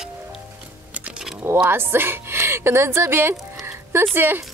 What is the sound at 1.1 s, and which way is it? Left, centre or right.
Keys jangling, centre.